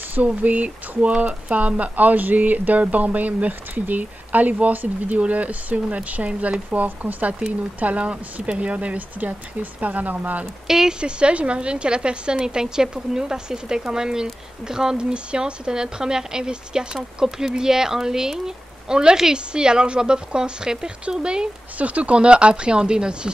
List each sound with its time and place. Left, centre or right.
0.1 s speech: right
10.7 s speech: centre
11.0 s speech: centre
21.7 s speech: right